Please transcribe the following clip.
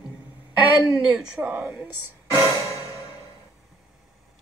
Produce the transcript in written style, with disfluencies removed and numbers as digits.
And neutrons.